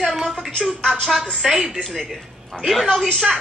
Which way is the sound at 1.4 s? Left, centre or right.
Centre.